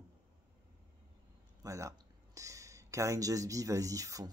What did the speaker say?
Voilà. Karine Jusby, vas-y, fonce.